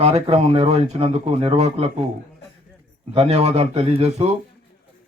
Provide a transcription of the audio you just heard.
కార్యక్రమం నిర్వహించినందుకు నిర్వాహకులకు ధన్యవాదాలు తెలియజేస్తూ.